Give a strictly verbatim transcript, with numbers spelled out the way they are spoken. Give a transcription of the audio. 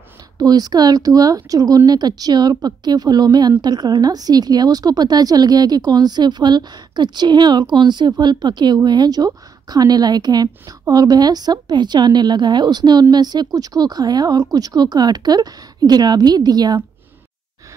तो इसका अर्थ हुआ चुरगुन ने कच्चे और पक्के फलों में अंतर करना सीख लिया। उसको पता चल गया कि कौन से फल कच्चे हैं और कौन से फल पके हुए हैं जो खाने लायक हैं, और वह सब पहचानने लगा है। उसने उनमें से कुछ को खाया और कुछ को काट कर गिरा भी दिया।